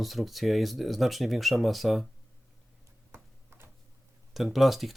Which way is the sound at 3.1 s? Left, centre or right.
Right.